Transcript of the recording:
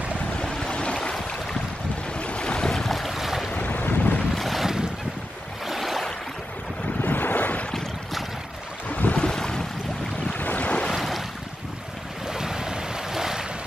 (no speech)